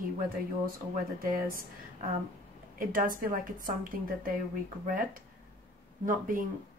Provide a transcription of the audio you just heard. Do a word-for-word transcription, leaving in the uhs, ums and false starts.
Whether yours or whether theirs. Um, it does feel like it's something that they regret not being